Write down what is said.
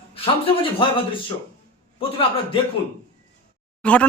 শামশেরগঞ্জে ভয়াবহ দৃশ্য প্রথমে আপনারা দেখুন। ঘটনা।